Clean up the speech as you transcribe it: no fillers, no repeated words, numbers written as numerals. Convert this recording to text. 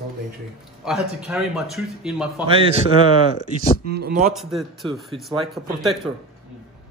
I had to carry my tooth in my fucking Mas it's not the tooth, it's like a protector.